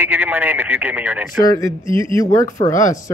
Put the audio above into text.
Give you my name if you give me your name. Sir, you work for us.